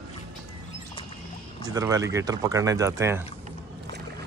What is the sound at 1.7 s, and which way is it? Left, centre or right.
Speech, centre.